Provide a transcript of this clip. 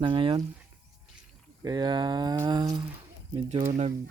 Na ngayon. Kaya medyo nag